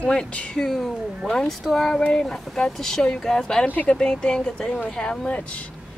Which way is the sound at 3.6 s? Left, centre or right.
Left.